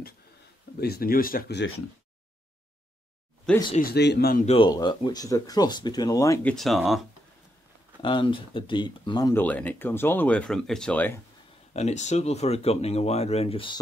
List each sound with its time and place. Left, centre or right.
0.7 s speech: left
3.7 s speech: left
4.6 s speech: centre
6.5 s speech: centre
8.0 s speech: centre
11.7 s speech: left